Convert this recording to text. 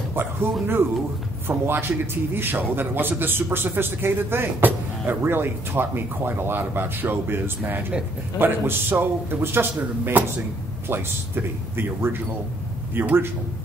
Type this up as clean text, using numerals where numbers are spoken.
But who knew from watching a TV show that it wasn't this super sophisticated thing? It really taught me quite a lot about showbiz magic. But it was just an amazing place to be. The original.